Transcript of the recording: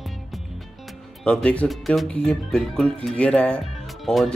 तो आप देख सकते हो कि ये बिल्कुल क्लियर है और।